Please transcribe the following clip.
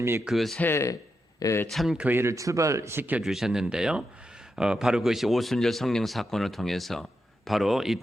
그 새 참교회를 출발시켜 주셨는데요. 바로 그것이 오순절 성령 사건을 통해서 바로 이